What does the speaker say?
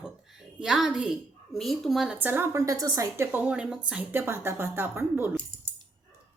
याआधी मी तुम्हाला, चला आपण त्याचं साहित्य पाहू आणि मग साहित्य पाहता पाहता आपण बोलू.